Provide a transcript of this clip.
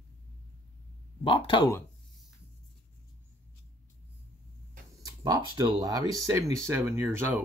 Bob Toland. Bob's still alive. He's 77 years old.